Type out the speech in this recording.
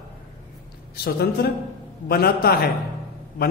स्वतंत्र बनाता है।